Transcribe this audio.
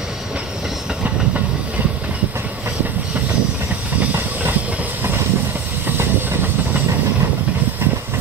(no speech)